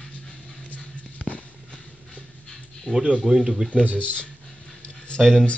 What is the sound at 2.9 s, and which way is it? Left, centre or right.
Speech, left.